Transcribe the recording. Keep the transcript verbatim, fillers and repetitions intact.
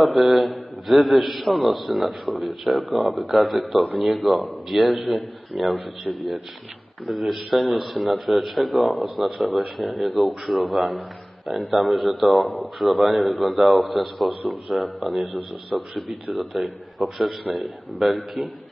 Aby wywyższono Syna Człowieczego, aby każdy, kto w Niego wierzy, miał życie wieczne. Wywyższenie Syna Człowieczego oznacza właśnie Jego ukrzyżowanie. Pamiętamy, że to ukrzyżowanie wyglądało w ten sposób, że Pan Jezus został przybity do tej poprzecznej belki.